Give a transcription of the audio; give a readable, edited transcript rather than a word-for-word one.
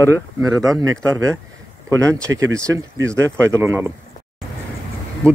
Arı meradan nektar ve polen çekebilsin. Biz de faydalanalım. Bu